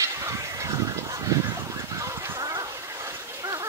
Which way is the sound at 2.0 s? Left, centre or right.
Right.